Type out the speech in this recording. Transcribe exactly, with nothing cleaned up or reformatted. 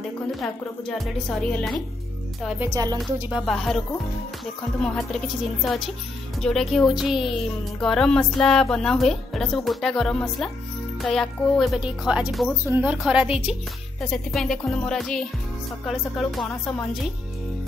ଦେଖନ୍ତୁ, ଠାକୁର ପୂଜା ଅଲରେଡ଼ି ସରିଗଲାଣି। ତ ଏବେ ଚାଲନ୍ତୁ ଯିବା ବାହାରକୁ। ଦେଖନ୍ତୁ, ମୋ ହାତରେ କିଛି ଜିନିଷ ଅଛି, ଯେଉଁଟାକି ହେଉଛି ଗରମ ମସଲା ବନା ହୁଏ। ଏଇଟା ସବୁ ଗୋଟା ଗରମ ମସଲା। ତ ୟାକୁ ଏବେ ଟିକେ, ଆଜି ବହୁତ ସୁନ୍ଦର ଖରା ଦେଇଛି, ତ ସେଥିପାଇଁ ଦେଖନ୍ତୁ ମୋର ଆଜି ସକାଳୁ ସକାଳୁ ପଣସ ମଞ୍ଜି।